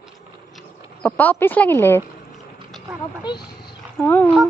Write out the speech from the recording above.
पप्पा ऑफिसला गेले. हा.